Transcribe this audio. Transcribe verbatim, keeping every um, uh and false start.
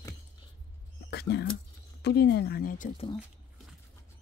그냥 뿌리는 안 해줘도.